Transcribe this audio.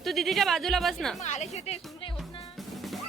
तू दीदीच्या बाजूला बस ना. मग आल्याशिवाय ते सुरू नाही होत ना.